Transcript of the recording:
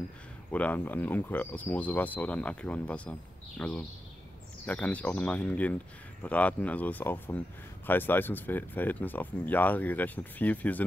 Oder an Umkehrosmosewasser oder an Aquionwasser. Also da kann ich auch nochmal hingehend beraten. Also ist auch vom Preis-Leistungs-Verhältnis auf Jahre gerechnet viel, viel sinnvoller.